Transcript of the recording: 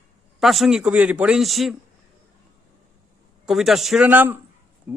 প্রাসঙ্গিক কবিতাটি পড়ে নিচ্ছি। কবিতার শিরোনাম।